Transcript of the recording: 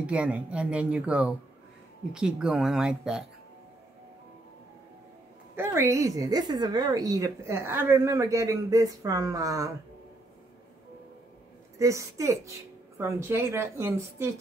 Beginning, and then you keep going like that. Very easy. This is a very easy. I remember getting this from this stitch from Jada in Stitches.